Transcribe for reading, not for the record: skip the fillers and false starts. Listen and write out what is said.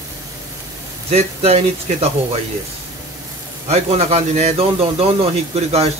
絶対につけた方がいいです。はい、こんな感じね。どんどんどんどんひっくり返し